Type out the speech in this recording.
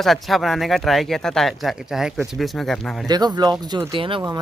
बस अच्छा बनाने का ट्राई किया था, चाहे कुछ भी इसमें करना पड़े। देखो व्लॉग्स जो होते हैं ना वो।